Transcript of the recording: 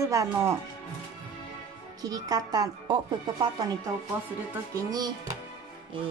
葉の切り方をクックパッドに投稿するときに、